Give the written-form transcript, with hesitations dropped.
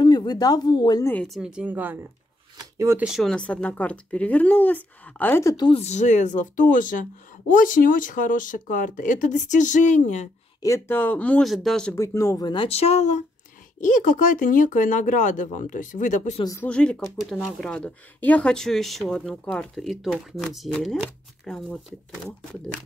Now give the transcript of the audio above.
Вы довольны этими деньгами. И вот еще у нас одна карта перевернулась, а это туз жезлов. Тоже очень-очень хорошая карта. Это достижение, это может даже быть новое начало и какая-то некая награда вам. То есть вы, допустим, заслужили какую-то награду. Я хочу еще одну карту «Итог недели». Прям вот итог.